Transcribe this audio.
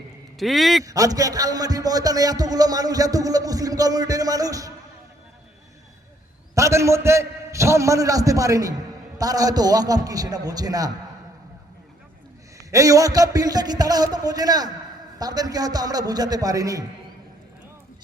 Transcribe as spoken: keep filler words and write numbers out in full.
ঠিক। আজকে কালমাটির ময়দানে এতগুলো মানুষ, এতগুলো মুসলিম কমিউনিটির মানুষ, তাদের মধ্যে সব মানুষ আসতে পারেনি। তারা হয়তো ওয়াকফ কি সেটা বোঝে না, এই ওয়াকফ বিলটা কি তারা হয়তো বোঝে না, তাদেরকে হয়তো আমরা বোঝাতে পারিনি।